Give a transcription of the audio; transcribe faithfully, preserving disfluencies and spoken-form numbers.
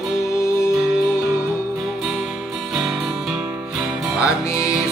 I'm the